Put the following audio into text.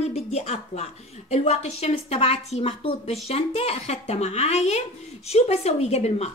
بدي اطلع، الواقي الشمس تبعتي محطوط بالشنطة، أخذته معايا. شو بسوي قبل ما